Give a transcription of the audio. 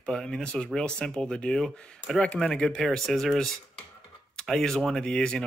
But I mean, this was real simple to do. I'd recommend a good pair of scissors. I use one of these,